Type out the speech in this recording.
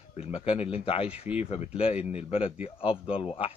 بالمكان اللي انت عايش فيه، فبتلاقي ان البلد دي أفضل وأحسن.